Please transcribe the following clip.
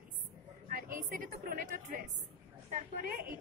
আর এই সাইডে তো প্রোনেটর টেরেস। তারপরে।